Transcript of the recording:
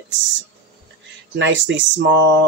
It's nicely small.